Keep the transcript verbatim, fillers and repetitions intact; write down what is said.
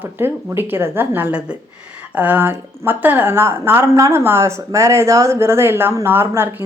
சாப்பிட்டு முடிக்கிறது தான் நல்லது. மற்ற நா நார்மலான மா வேறு ஏதாவது விரதம் இல்லாமல் நார்மலாக இருக்கீங்க.